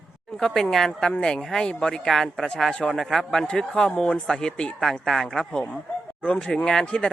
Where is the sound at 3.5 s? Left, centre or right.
Centre.